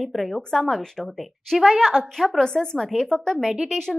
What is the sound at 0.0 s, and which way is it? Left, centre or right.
A woman's voice, centre.